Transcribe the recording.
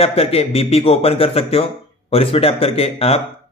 Tap करके BP को open कर सकते हो और इस पर टैप करके आप।